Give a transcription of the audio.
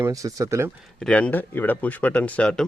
സിസ്റ്റത്തിലും 2 ഇവിടെ push button സ്റ്റാർട്ടും.